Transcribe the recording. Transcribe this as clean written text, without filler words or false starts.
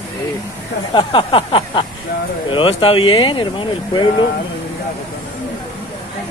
Sí. Pero está bien, hermano, el pueblo.